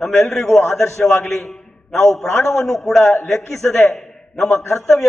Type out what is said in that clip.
ನಮ್ಮೆಲ್ಲರಿಗೂ ಆದರ್ಶವಾಗಲಿ. ನಾವು ಪ್ರಾಣವನ್ನು ಕೂಡ ಲೆಕ್ಕಿಸದೆ ನಮ್ಮ ಕರ್ತವ್ಯ.